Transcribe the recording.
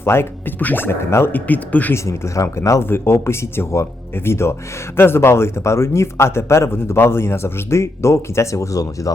Лайк, підпишись на канал і підпишись на мій телеграм-канал в описі цього відео. Нас додали їх на пару днів, а тепер вони добавлені назавжди до кінця цього сезону. Ці два.